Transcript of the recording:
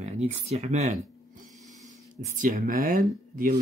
يعني الاستعمال ديال.